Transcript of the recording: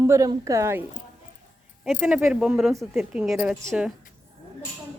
பம்பரம் காய். எத்தனை பேர் பம்பரம் சுற்றிருக்கீங்க இதை வச்சு?